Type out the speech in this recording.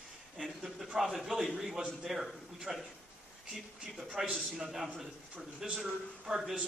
And the profitability really wasn't there. We tried to keep the prices, you know, down for the visitor, park visitor.